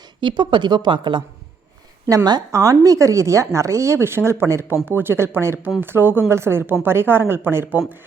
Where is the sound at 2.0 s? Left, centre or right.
Right.